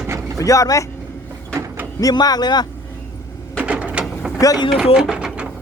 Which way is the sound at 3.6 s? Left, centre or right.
Centre.